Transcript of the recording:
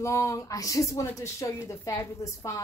Long, I just wanted to show you the fabulous find.